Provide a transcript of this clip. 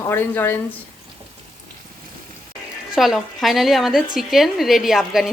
Orange orange. চলো, finally আমাদের chicken ready, Afghani.